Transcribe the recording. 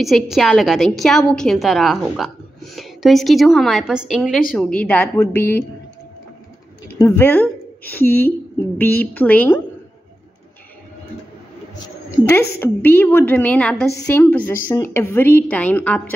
पीछे क्या लगा दें, क्या वो खेलता रहा होगा। तो इसकी जो हमारे पास इंग्लिश होगी that would be will he be playing. This be would remain at the same position every time. आप